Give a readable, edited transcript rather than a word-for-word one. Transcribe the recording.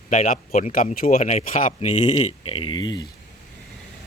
ได้รับผลกรรมชั่วในภาพนี้